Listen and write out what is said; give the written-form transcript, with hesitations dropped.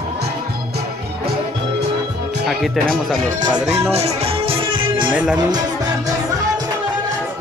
Aquí tenemos a los padrinos y Melanie.